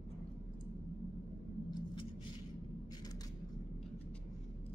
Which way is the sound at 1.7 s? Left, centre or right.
Centre.